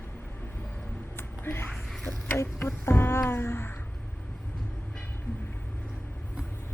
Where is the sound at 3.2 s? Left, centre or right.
Left.